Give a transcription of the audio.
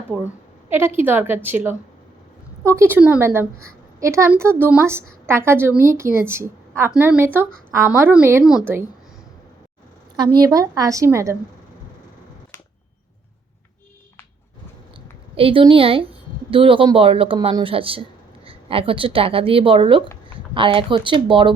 কাপড়, এটা কি দরকার ছিল? ও কিছু না ম্যাডাম, এটা আমি তো 2 মাস টাকা জমিয়ে কিনেছি। আপনার মেয়ে তো আমারও মেয়ের মতোই। আমি এবার আসি ম্যাডাম। এই দুনিয়ায় দু রকম বড়লোক মানুষ আছে, এক হচ্ছে টাকা দিয়ে বড়লোক, আর এক হচ্ছে বড়।